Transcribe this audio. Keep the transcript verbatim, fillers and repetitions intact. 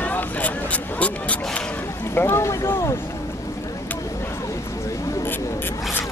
Oh my god.